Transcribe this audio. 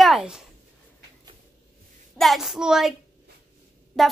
Guys, that's like that.